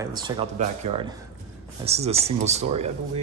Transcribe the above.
Let's check out the backyard. This is a single story, I believe.